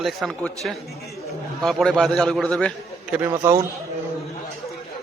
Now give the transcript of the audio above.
Collection করছে, তারপরে বাজাতে চালু করে দেবে কেপিএম সাউন্ড।